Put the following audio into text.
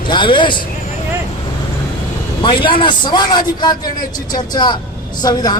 ज्यावेळेस महिलांना समान अधिकार देण्याची चर्चा संविधान.